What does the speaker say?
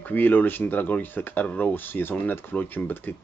ሌሎች ንጥረ ነገሮች የተቀረው የሰውነት ክፍሎችን በትክክል።